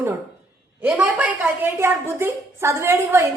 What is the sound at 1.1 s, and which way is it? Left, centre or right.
Speech, centre.